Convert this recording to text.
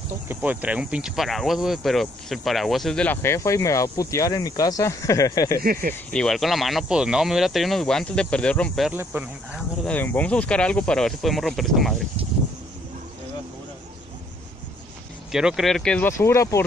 Que pues traigo un pinche paraguas, güey, pero pues, el paraguas es de la jefa y me va a putear en mi casa. Igual con la mano, pues no, me hubiera traído unos guantes de perder romperle, pero no hay nada, ¿verdad? Vamos a buscar algo para ver si podemos romper esta madre. Es basura. Quiero creer que es basura.